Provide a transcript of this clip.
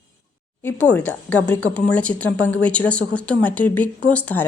ഇപ്പോഴിതാ ഗബ്രിക്കൊപ്പമുള്ള ചിത്രം പങ്കുവെച്ചുള്ള സുഹൃത്തും മറ്റൊരു ബിഗ് ബോസ് താരം.